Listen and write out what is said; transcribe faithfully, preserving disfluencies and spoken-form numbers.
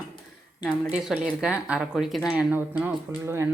நான் முன்னாடியே சொல்லியிருக்கேன், அரை குழிக்கு தான் எண்ணெய் ஊற்றணும், ஃபுல்லும் எண்ணெய்.